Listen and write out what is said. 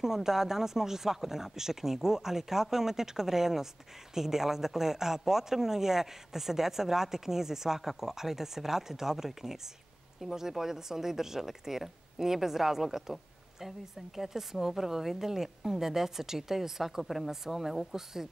Da danas može svako da napiše knjigu, ali kakva je umetnička vrednost tih dela? Dakle, potrebno je da se deca vrate knjizi svakako, ali da se vrate dobroj knjizi. I možda je bolje da se onda i drže lektire. Nije bez razloga tu. Evo, iz ankete smo upravo videli da deca čitaju svako prema svome ukusu.